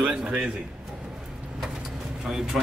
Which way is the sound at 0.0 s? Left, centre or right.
Centre.